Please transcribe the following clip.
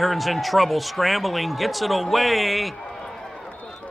Heron's in trouble, scrambling, gets it away.